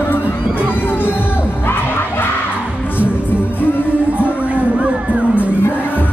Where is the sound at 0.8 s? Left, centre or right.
Left.